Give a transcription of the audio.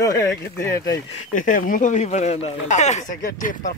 کتھے ہے؟ اے مووی بݨیندا۔